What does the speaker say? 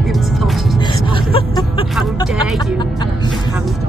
How dare you? How